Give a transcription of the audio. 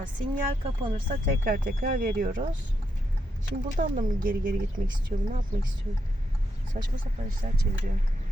Sinyal kapanırsa tekrar tekrar veriyoruz. Şimdi buradan da mı geri geri gitmek istiyorum? Ne yapmak istiyorum? Saçma sapan işler çeviriyor.